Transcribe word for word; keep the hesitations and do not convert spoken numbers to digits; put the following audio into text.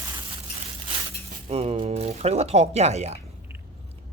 อืมเขาเรียกว่า torque ใหญ่อะ